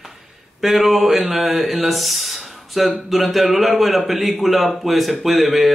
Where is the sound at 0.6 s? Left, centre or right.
Centre.